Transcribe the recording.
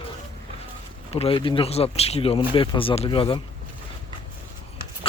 Burayı 1962 doğumlu Beypazarlı bir adam.